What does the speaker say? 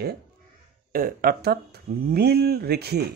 অর্থাৎ মিল রেখে।